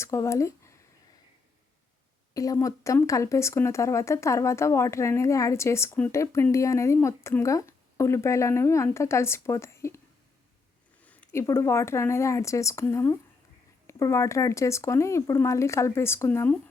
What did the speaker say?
చేసుకోవాలి. ఇలా మొత్తం కలిపేసుకున్న తర్వాత వాటర్ అనేది యాడ్ చేసుకుంటే పిండి అనేది మొత్తంగా ఉల్లిపాయలు అనేవి అంతా కలిసిపోతాయి. ఇప్పుడు వాటర్ అనేది యాడ్ చేసుకుందాము. ఇప్పుడు వాటర్ యాడ్ చేసుకొని ఇప్పుడు మళ్ళీ కలిపేసుకుందాము.